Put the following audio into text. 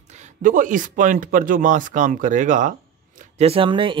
देखो इस पॉइंट पर जो मास काम करेगा, जैसे हमने